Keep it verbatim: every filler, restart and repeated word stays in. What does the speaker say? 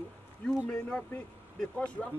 You may not pick because you have.